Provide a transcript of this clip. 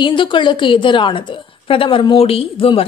இந்துக்களுக்கு எதிரானது. பிரதமர் மோடி விமர்சனம்.